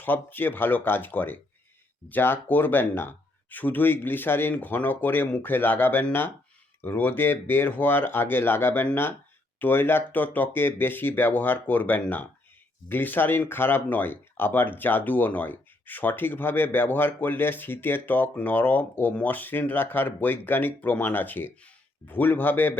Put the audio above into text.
সবচেয়ে ভালো কাজ করে। যা করবেন না: শুধুই গ্লিসারিন ঘন করে মুখে লাগাবেন না, রোদে বের হওয়ার আগে লাগাবেন না, তৈলাক্ত ত্বকে বেশি ব্যবহার করবেন না। গ্লিসারিন খারাপ নয়, আবার জাদুও নয়। সঠিকভাবে ব্যবহার করলে শীতে ত্বক নরম ও মসৃণ রাখার বৈজ্ঞানিক প্রমাণ আছে। ভুলভাবে।